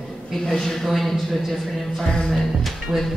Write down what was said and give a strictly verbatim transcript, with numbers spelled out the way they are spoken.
Because you're going into a different environment with.